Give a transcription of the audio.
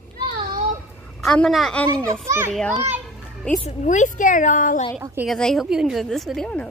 No. I'm gonna end this video. We scared all like. Okay, guys, I hope you enjoyed this video. No.